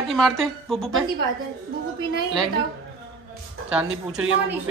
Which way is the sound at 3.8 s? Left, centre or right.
Right.